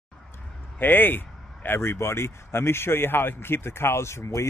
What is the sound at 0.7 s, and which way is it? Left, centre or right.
Speech, left.